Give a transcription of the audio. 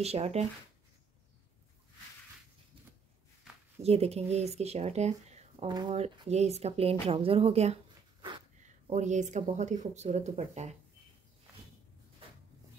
Shirt है, ये देखें ये इसकी शर्ट है और ये इसका प्लेन ट्राउज़र हो गया और ये इसका बहुत ही खूबसूरत दुपट्टा है।